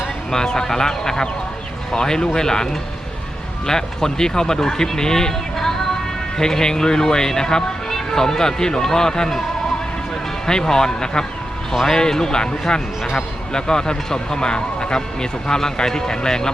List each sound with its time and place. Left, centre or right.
0.3 s speech: centre
3.7 s speech: centre
10.4 s speech: centre
11.7 s speech: centre